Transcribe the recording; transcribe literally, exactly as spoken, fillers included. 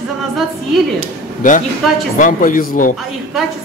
Назад съели. Да? Их качество. Вам повезло. А их качество.